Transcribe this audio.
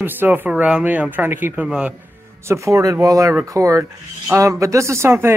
Himself around me. I'm trying to keep him supported while I record. But this is something.